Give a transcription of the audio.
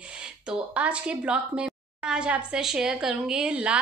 तो आज के ब्लॉग में आज आपसे शेयर करूंगी।